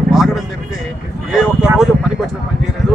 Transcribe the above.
వాగడం తప్పితే ఏ ఒక్క రోజు పనికి వచ్చిన పని చేయలేదు.